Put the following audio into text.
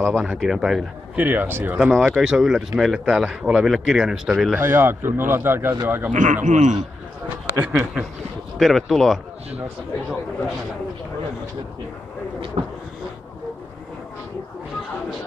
Vanhan kirjan päivillä. Kirja-asioilla. Tämä on aika iso yllätys meille täällä oleville kirjanystäville. Ai jaa, kyllä me ollaan täällä käyty aika monena vuonna. Tervetuloa. Kiitos.